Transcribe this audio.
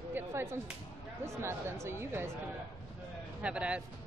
Get fights on this mat then, so you guys can have it out.